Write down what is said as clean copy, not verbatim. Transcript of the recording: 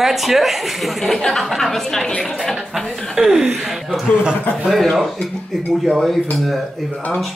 Maatje? Ja, waarschijnlijk. Leo, ik moet jou even aanspreken.